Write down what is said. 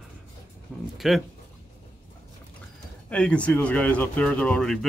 Okay. And you can see those guys up there, they're already